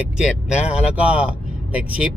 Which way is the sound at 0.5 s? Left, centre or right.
Left.